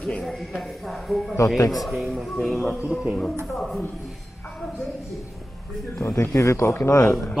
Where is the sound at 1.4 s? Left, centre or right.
Left.